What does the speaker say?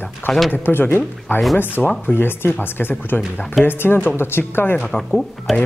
가장 대표적인 IMS와 VST 바스켓의 구조입니다. VST는 조금 더 직각에 가깝고